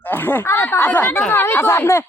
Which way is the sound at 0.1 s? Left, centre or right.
Left.